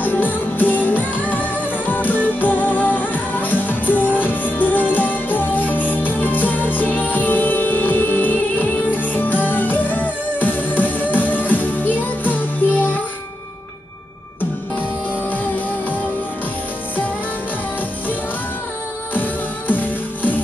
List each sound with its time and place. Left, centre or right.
0.0 s music: left
19.7 s music: left